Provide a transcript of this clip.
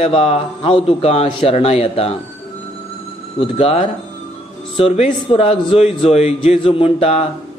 देवा, हांव तुका शरणां येता. उद्गार. सर्वेस्पराक जय जय जेजू म्हणटा.